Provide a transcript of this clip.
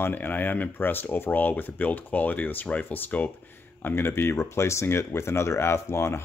And I am impressed overall with the build quality of this rifle scope. I'm going to be replacing it with another Athlon.